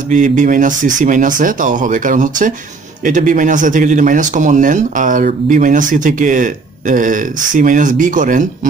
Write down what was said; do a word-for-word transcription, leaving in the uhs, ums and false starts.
B, B minus C, C minus A, তাও হবে। কারণ হচ্ছে এটা বি মাইনাস এ থেকে যদি মাইনাস কমন নেন আর B minus C থেকে C minus B করেন।